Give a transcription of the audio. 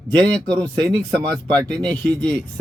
जेणेकरून सैनिक समाज पार्टीने ही जी